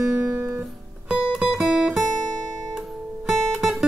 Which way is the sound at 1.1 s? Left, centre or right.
Centre.